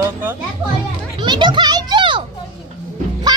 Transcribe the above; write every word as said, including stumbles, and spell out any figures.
ମିଠୁ ଖାଇଛୁ?